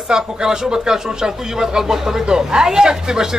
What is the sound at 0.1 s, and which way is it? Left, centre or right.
Speech, centre.